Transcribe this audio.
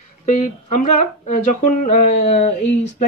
তো আমরা যখন এই।